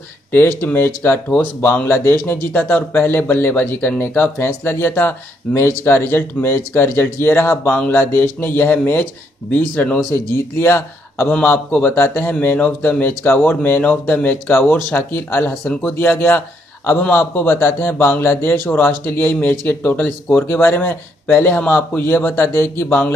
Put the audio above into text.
Test match का toss Bangladesh ने जीता था और पहले बल्लेबाजी करने का फैसला लिया था। मैच का रिजल्ट ये रहा। बांग्लादेश ने यह मैच 20 रनों से जीत लिया। अब हम आपको बताते हैं man of the match का award. Man of the match का अवार्ड शाकिब अल हसन को दिया गया। अब हम आपको बताते हैं बांग्लादेश और ऑस्ट्रेलियाई मैच के टोटल स्कोर के बारे में। पहले हम आपको यह बता दें कि